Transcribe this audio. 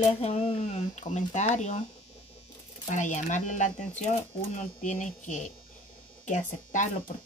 Le hacen un comentario para llamarle la atención, uno tiene que aceptarlo. Porque